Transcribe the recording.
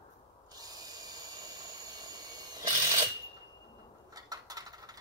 (no speech)